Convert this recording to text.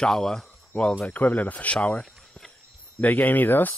Shower. Well, the equivalent of a shower. They gave me this.